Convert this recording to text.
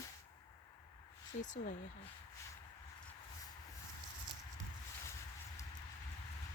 สวยๆค่ะ